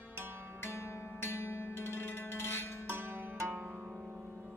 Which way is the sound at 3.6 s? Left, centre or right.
Centre.